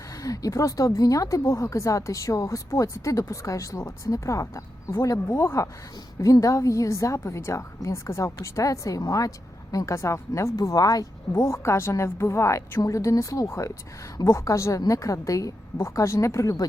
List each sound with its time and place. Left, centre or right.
0.2 s a woman's voice: left
11.4 s a woman's voice: left